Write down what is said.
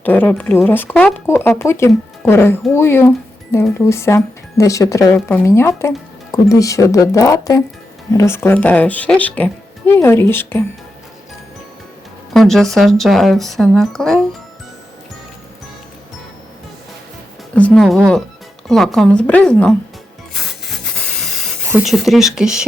То роблю розкладку, а потім коригую, дивлюся, де що треба поміняти, куди що додати. Розкладаю шишки і горішки. Отже, саджаю все на клей. Знову лаком збризну. Хочу трішки ще.